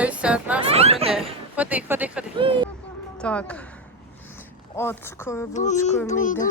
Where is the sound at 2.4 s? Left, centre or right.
Centre.